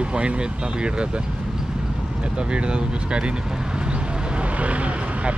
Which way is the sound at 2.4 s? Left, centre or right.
Right.